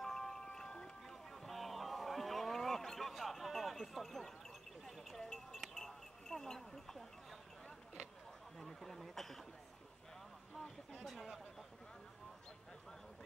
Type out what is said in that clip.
Dai, metti la meta per fischio. No, che senza meta, basta che fischio.